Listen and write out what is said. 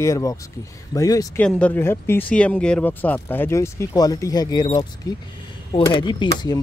Gear box की। भाइयों इसके अंदर जो है PCM gear box आता है। जो इसकी क्वालिटी है गियर बॉक्स की वो है जी PCM।